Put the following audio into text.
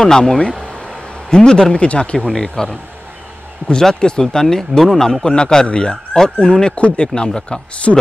नामों में हिंदू धर्म की झांकी होने के कारण गुजरात के सुल्तान ने दोनों नामों को नकार दिया और उन्होंने खुद एक नाम रखा सूरत।